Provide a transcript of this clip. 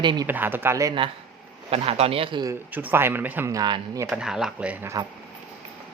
ได้มีปัญหาต่อการเล่นนะ ปัญหาตอนนี้ก็คือชุดไฟมันไม่ทำงานเนี่ยปัญหาหลักเลยนะครับ